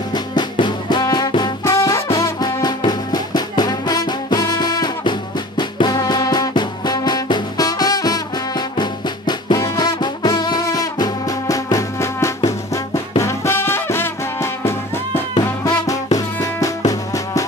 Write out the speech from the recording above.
(no speech)